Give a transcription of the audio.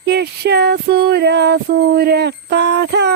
യക്ഷസുരാസുര കഥ.